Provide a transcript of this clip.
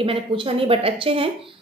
मैंने पूछा नहीं, बट अच्छे हैं।